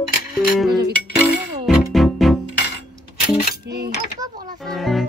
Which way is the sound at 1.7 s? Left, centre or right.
Centre.